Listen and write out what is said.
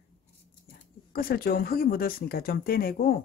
끝을 좀 흙이 묻었으니까 좀 떼내고.